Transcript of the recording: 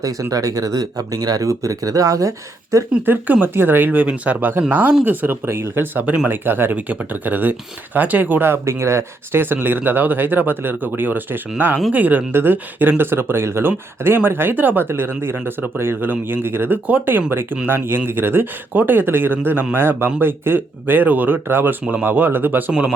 சென்றடைகிறது அப்படிங்கிற அறிவிப்பு இருக்கிறது. ஆக தெற்கு மத்திய ரயில்வேவின் சார்பாக 4 சிறப்பு ரயில்கள் சபரிமலைக்காக அறிவிக்கப்பட்டிருக்கிறது. காச்சேகூடா அப்படிங்கிற ஸ்டேஷனில் இருந்து, அதாவது ஹைதராபாத்தில் இருக்கக்கூடிய ஒரு ஸ்டேஷன் தான், அங்கே இருந்து 2 சிறப்பு ரயில்களும், அதே மாதிரி ஹைதராபாத்தில் இருந்து 2 சிறப்பு ரயில்களும் இயங்குகிறது. கோட்டயம் வரைக்கும் தான் இயங்குகிறது. கோட்டயத்தில் இருந்து நம்ம பம்பைக்கு வேறு ஒரு டிராவல்ஸ் மூலமாகவோ அல்லது பஸ் மூலமாக.